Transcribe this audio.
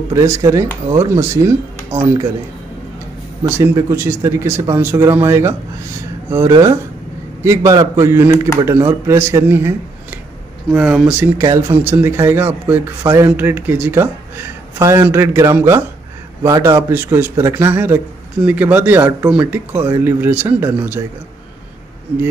Press करें और machine on करें। मशीन पे कुछ इस तरीके से 500 ग्राम आएगा। और एक बार आपको यूनिट के बटन और प्रेस करनी है। मशीन कैल फंक्शन दिखाएगा आपको। एक 500 kg का 500 ग्राम का वाट आप इसको इस पर रखना है। रखने के बाद ये automatic calibration done हो जाएगा। ये।